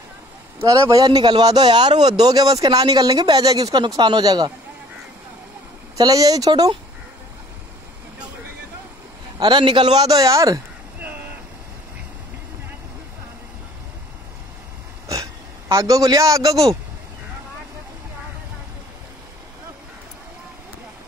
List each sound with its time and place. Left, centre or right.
0.6 s a man's voice: right
5.9 s a man's voice: right
9.4 s a man's voice: right
11.0 s vehicle: right
15.7 s a man's voice: right